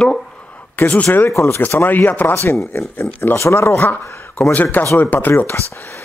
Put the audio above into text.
Qué sucede con los que están ahí atrás en la zona roja, como es el caso de Patriotas.